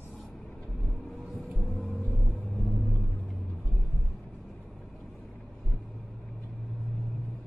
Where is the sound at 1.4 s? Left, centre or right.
Centre.